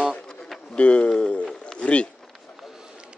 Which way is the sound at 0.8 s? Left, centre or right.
Left.